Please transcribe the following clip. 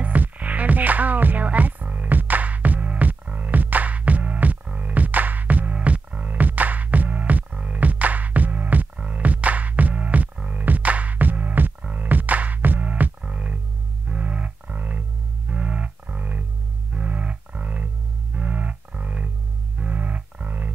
And they all know us.